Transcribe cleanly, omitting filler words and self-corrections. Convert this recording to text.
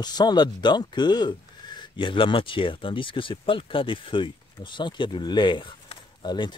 On sent là-dedans qu'il y a de la matière, tandis que ce n'est pas le cas des feuilles. On sent qu'il y a de l'air à l'intérieur.